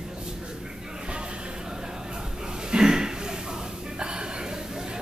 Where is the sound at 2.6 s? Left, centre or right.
Centre.